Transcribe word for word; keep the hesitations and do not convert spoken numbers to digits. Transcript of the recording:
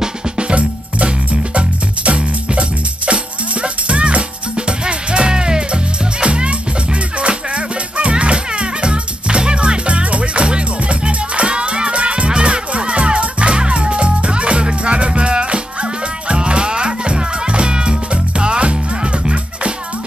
Where you going, Tad? Where you going? Where you go? Where you go? Where you go? I wanna go. Let's go to the carnival. Ah, ah.